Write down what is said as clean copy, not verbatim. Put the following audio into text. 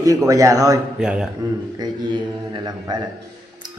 Chuyện của bà già thôi. Dạ dạ. Ừ, cái gì là không phải là.